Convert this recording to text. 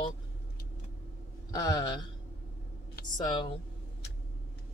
So.